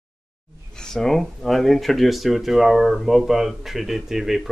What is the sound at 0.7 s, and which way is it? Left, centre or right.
Speech, centre.